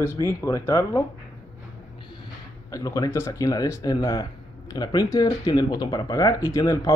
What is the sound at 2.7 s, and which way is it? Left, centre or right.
Speech, centre.